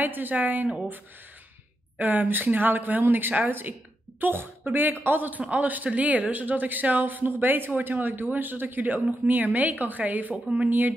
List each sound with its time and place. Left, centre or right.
0.0 s speech: right
2.0 s speech: right